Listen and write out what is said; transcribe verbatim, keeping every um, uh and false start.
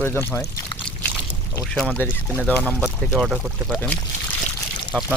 প্রয়োজন হয়, অবশ্যই আমাদের স্ক্রিনে দেওয়া নাম্বার থেকে অর্ডার করতে পারেন। আপনার।